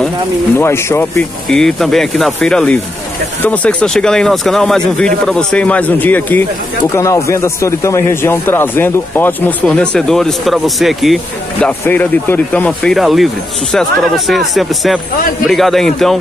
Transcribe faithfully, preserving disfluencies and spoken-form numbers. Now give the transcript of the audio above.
No iShop e também aqui na Feira Livre. Então você que está chegando aí no nosso canal, mais um vídeo para você e mais um dia aqui, o canal Vendas Toritama e Região, trazendo ótimos fornecedores para você aqui da Feira de Toritama, Feira Livre. Sucesso para você, sempre, sempre. Obrigado aí então.